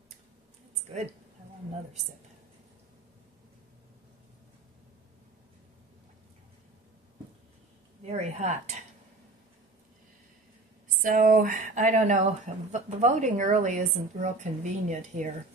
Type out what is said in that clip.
That's good. I want another sip. Very hot. So, I don't know, voting early isn't real convenient here.